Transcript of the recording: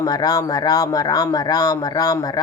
Rama Rama Rama Rama Rama.